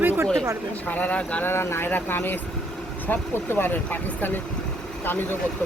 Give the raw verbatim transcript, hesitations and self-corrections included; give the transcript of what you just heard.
করতে পারবেন। সারারা, গারারা, নায়রা কামিজ সব করতে পারবেন, পাকিস্তানি কামিজও করতে।